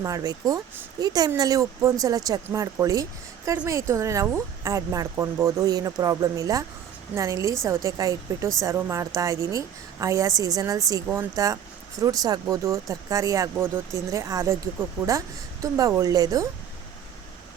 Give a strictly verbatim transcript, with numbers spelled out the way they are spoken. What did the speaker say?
ಮಾಡಬೇಕು. ಈ ಟೈಮ್ನಲ್ಲಿ ಉಪ್ಪು ಒಂದು ಸಲ ಚೆಕ್ ಮಾಡ್ಕೊಳ್ಳಿ. ಕಡಿಮೆ ಇತ್ತು ಅಂದರೆ ನಾವು ಆ್ಯಡ್ ಮಾಡ್ಕೊಳ್ಬೋದು, ಏನೂ ಪ್ರಾಬ್ಲಮ್ ಇಲ್ಲ. ನಾನಿಲ್ಲಿ ಸೌತೆಕಾಯಿ ಇಟ್ಬಿಟ್ಟು ಸರ್ವ್ ಮಾಡ್ತಾಯಿದ್ದೀನಿ. ಆಯಾ ಸೀಸನಲ್ಲಿ ಸಿಗುವಂಥ ಫ್ರೂಟ್ಸ್ ಆಗ್ಬೋದು, ತರಕಾರಿ ಆಗ್ಬೋದು, ತಿಂದರೆ ಆರೋಗ್ಯಕ್ಕೂ ಕೂಡ ತುಂಬ ಒಳ್ಳೆಯದು.